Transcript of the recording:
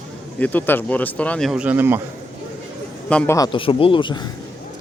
І тут теж був ресторан, його вже нема. Там багато що було вже.